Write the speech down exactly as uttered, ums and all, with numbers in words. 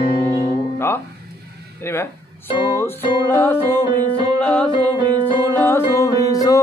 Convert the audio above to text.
နော်ဒီမယ်ဆိုဆိုလာဆိုရီဆိုလာဆိုရီဆိုလာဆိုရီဆို။